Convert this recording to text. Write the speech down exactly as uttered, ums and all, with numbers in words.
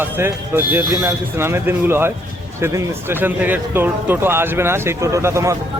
আছে। তো যেদিন আর কি স্নানের দিনগুলো হয়, সেদিন স্টেশন থেকে টোটো আসবে না, সেই টোটোটা তোমার।